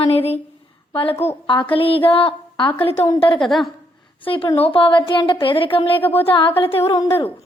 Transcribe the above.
అనేది వాళ్ళకు ఆకలితో ఉంటారు కదా. సో ఇప్పుడు నో పావర్టీ అంటే పేదరికం లేకపోతే ఆకలితో ఎవరు ఉండరు.